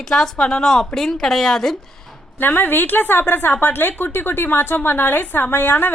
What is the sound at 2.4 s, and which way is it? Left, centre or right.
A woman's voice, left.